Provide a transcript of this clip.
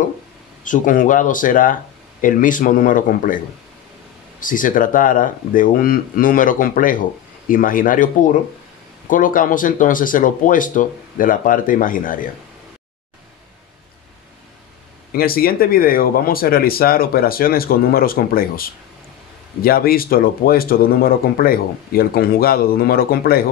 Su conjugado será el mismo número complejo. Si se tratara de un número complejo imaginario puro, colocamos entonces el opuesto de la parte imaginaria. En el siguiente video vamos a realizar operaciones con números complejos. Ya visto el opuesto de un número complejo y el conjugado de un número complejo,